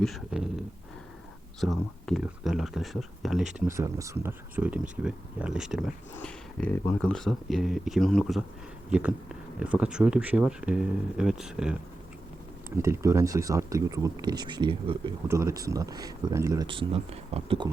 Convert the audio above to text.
Bir sıralama geliyor değerli arkadaşlar. Yerleştirme sıralaması bunlar. Söylediğimiz gibi yerleştirme. Bana kalırsa 2019'a yakın. Fakat şöyle de bir şey var. Evet, nitelikli öğrenci sayısı arttı. YouTube'un gelişmişliği hocalar açısından, öğrenciler açısından arttı.